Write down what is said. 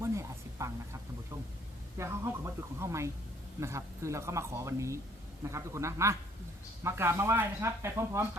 ว่าเนี่ยอาจสิปังนะครับท่านผู้ชมเดี๋ยวเฮากับมาจุดของเฮาไหมนะครับ คือเราก็มาขอวันนี้นะครับ ทุกคนนะ มากราบมาไหว้นะครับไปพร้อมๆกัน